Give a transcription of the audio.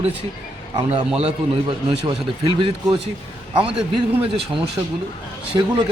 করেছি, আমরা মলয়পুর নৈসভার সাথে ফিল্ড ভিজিট করেছি। আমাদের বীরভূমের যে সমস্যাগুলো সেগুলোকে।